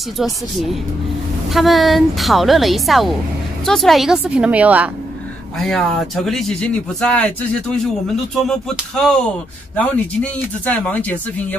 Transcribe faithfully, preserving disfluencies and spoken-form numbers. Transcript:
起做视频，他们讨论了一下午，做出来一个视频都没有啊！哎呀，巧克力姐姐你不在，这些东西我们都琢磨不透。然后你今天一直在忙剪视频，也。